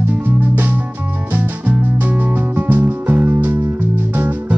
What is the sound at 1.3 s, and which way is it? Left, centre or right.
Music, right.